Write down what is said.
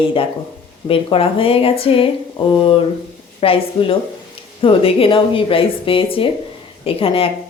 এই দেখো, বের করা হয়ে গেছে ওর প্রাইসগুলো। তো দেখে নাও কি প্রাইস পেয়েছে। এখানে।